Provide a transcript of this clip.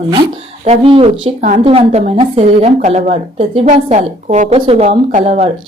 రవి వచ్చి కాంతివంతమైన శరీరం కలవాడు, ప్రతిభాశాలి, కోప స్వభావం కలవాడు.